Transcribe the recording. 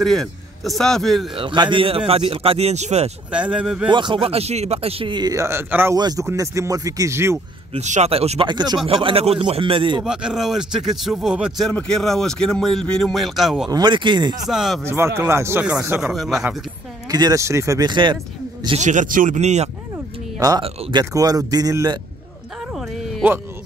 ريال صافي. القضية نشفاش. العلامة بانت. واخا باقي شي رواج دوك الناس اللي موالفين كيجيو للشاطئ، واش باقي كتشوف بحكم انك ولد المحمدية؟ وباقي الرواج حتى كتشوفوه هبط حتى ما كاين رواج، كاين هما البيني وما القهوة. هما اللي كاينين. صافي. تبارك الله. شكرا شكرا، الله يحفظك. كي دايرة الشريفة؟ بخير؟ جيتي غير انت والبنية؟ أنا والبنية. قالت لك والو ديني. ضروري.